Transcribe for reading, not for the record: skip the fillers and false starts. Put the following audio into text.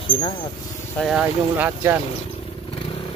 Sina at sa inyong lahat dyan.